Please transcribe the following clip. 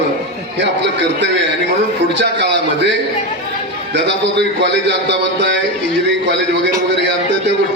हे आपलं कर्तव्य आहे. आणि म्हणून पुढच्या काळामध्ये दादा, आता तुम्ही कॉलेज आणता म्हणताय, इंजिनिअरिंग कॉलेज वगैरे वगैरे हे आणताय, त्या गोष्टी.